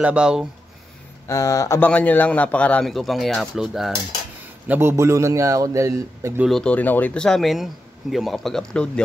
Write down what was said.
Kalabaw. Abangan nyo lang, napakarami ko pang i-upload. Nabubulunan nga ako dahil nagluluto rin ako rito sa amin. Hindi ako makapag-upload, hindi.